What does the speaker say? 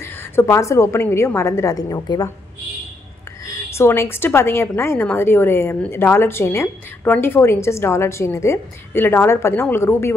So parcel opening video மறந்துடாதீங்க, ஓகேவா? So next பார்த்தீங்க அப்படின்னா இந்த மாதிரி ஒரு dollar chain, 24 inches dollar chain இது. இதில் டாலர் பார்த்தீங்கன்னா உங்களுக்கு ரூபி.